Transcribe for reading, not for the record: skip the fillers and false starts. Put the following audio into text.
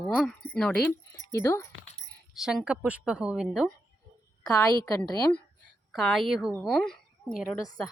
ನೋಡಿ, ಇದು ಶಂಖಪುಷ್ಪ ಹೂವಿಂದು ಕಾಯಿ ಕಣ್ರಿ. ಕಾಯಿ ಹೂವು ಎರಡು ಸಹ.